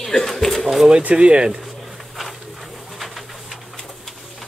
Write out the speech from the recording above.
All the way to the end.